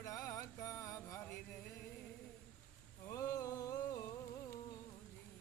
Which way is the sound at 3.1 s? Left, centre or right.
Left.